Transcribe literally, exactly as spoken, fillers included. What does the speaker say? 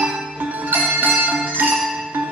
(no speech)